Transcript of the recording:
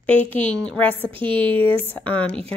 baking recipes. You can